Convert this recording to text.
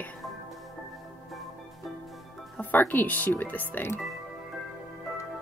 How far can you shoot with this thing?